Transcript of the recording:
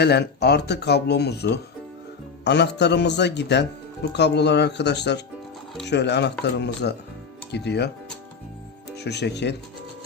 Gelen artı kablomuzu anahtarımıza giden bu kablolar arkadaşlar şöyle anahtarımıza gidiyor. Şu şekil.